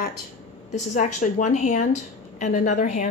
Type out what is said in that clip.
This is actually one hand and another hand.